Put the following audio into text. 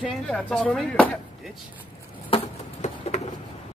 Change? That's for Yeah, it's all for me? you. Yeah, bitch.